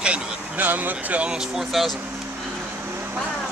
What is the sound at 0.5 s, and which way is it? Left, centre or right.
Speech, right.